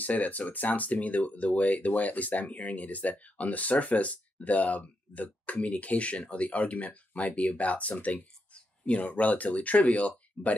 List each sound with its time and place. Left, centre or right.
0.0 s speech: left